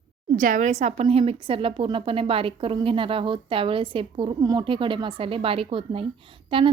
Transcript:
ज्यावेळेस आपण हे मिक्सरला पूर्णपणे बारीक करून घेणार आहोत त्यावेळेस हे मोठे खडे मसाले बारीक होत नाही. त्यानंतर.